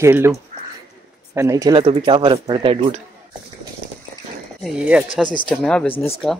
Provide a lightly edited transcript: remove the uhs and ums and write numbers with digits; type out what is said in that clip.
खेल लूँ, नहीं खेला तो भी क्या फ़र्क पड़ता है डूड। ये अच्छा सिस्टम है बिजनेस का।